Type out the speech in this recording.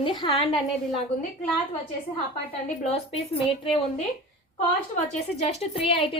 Hand అనేది ఇలాగుంది. Cloth వచ్చేసి హపాట్ అండి. బ్లౌజ్ పీస్ మీటరే ఉంది. కాస్ట్ వచ్చేసి జస్ట్ 380.